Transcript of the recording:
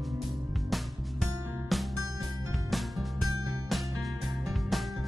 (no speech)